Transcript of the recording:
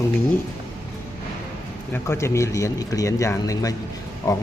รงนี้ แล้วก็จะมีเหรียญอีกเหรียญอย่างหนึ่งมาออก